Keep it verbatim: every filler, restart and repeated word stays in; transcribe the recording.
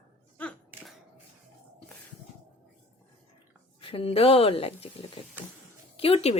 সুন্দর লাগছে এগুলোকে একদম কিউটি।